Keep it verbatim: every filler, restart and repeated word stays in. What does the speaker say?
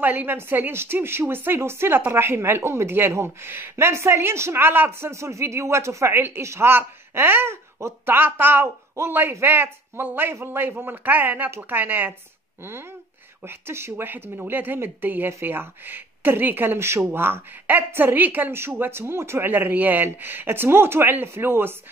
اللي ما مسالينش تيمشيو يصيلوا صله الرحم مع الام ديالهم، ما مسالينش مع l'AdSense والفيديوهات وفعل الاشهار آه والتعاطاو واللايفات من live ل live ومن قناة لقناه. وحتى شي واحد من ولادها ما ديها فيها. التريكه المشوهه، التريكه المشوهه، تموتوا على الريال، تموتوا على الفلوس.